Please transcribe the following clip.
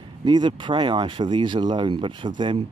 Neither pray I for these alone, but for them